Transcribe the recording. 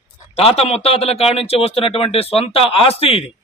తాత ముత్తాతల కాడి నుంచి వస్తున్నటువంటి సొంత ఆస్తి ఇది.